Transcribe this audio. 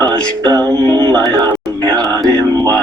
Aşk damlayan yarim var.